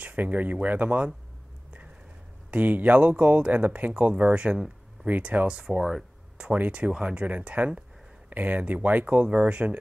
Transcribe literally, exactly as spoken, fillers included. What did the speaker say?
Finger you wear them on. The yellow gold and the pink gold version retails for twenty-two hundred and ten dollars, and the white gold version